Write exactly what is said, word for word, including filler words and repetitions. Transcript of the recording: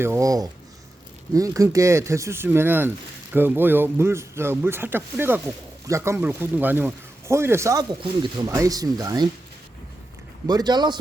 응? 그러니까 될 수 있으면은 그 뭐요, 물, 저, 물 살짝 뿌려갖고 약간 물 굳은 거 아니면 호일에 싸갖고 구는 게 더 맛있습니다. 머리 잘랐어.